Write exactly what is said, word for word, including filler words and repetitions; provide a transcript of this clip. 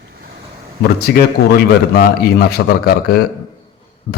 വൃശ്ചികക്കൂറിൽ വരുന്ന ഈ നക്ഷത്രക്കാർക്ക്.